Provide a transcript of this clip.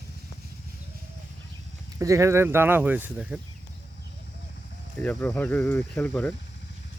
যেখানে দেখেন দানা হয়েছে, দেখেন এই যে আপনারা ভালো করে যদি খেয়াল করেন।